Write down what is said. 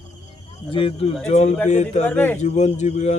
যেহেতু জল পেয়ে তাদের জীবন জীবিকা।